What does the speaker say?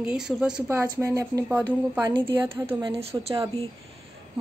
सुबह सुबह आज मैंने अपने पौधों को पानी दिया था, तो मैंने सोचा अभी।